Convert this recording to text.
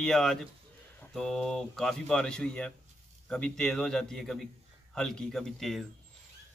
आज तो काफ़ी बारिश हुई है, कभी तेज़ हो जाती है, कभी हल्की, कभी तेज़।